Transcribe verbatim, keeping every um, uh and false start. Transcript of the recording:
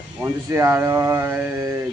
ONGC আর।